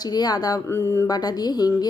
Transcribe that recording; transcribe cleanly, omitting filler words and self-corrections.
জিরে, আদা বাটা দিয়ে, হিং দিয়ে।